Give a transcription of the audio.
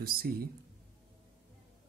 To C.